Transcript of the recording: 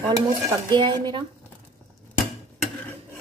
Almost पक गया है मेरा।